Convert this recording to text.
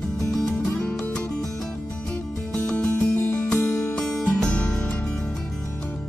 (no speech)